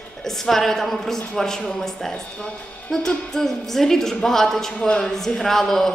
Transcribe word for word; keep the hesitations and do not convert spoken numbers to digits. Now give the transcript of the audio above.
Сфери там образотворчого мистецтва. Ну тут взагалі дуже багато чого зіграло.